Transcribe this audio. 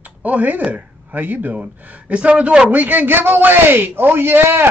Oh, hey there. How you doing? It's time to do our weekend giveaway. Oh, yeah.